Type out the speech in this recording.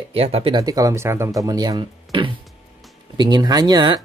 ya. Tapi nanti kalau misalkan teman-teman yang pingin hanya